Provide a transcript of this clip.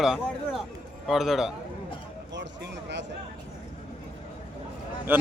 కోడదూడ.